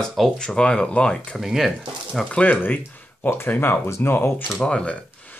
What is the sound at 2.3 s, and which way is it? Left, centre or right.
Speech, left.